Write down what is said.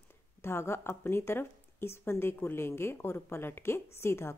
धागा अपनी तरफ इस फंदे को लेंगे और पलट के सीधा।